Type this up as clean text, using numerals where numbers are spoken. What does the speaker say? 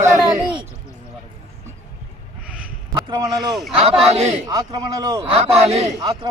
ఆక్రమణలు ఆపాలి. ఆక్రమణలు ఆపాలి.